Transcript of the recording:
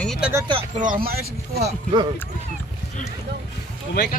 Nangita ka, pero ang maayos kuha. Umay ka.